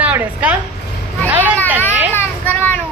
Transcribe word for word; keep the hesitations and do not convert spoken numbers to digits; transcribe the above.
આવડે છે કા? આવડે જ તને? આમ કરવાનું.